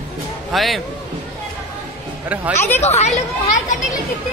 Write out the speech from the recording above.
हाय, अरे हाय। देखो, हाय लोग, हाय करने के लिए कितने।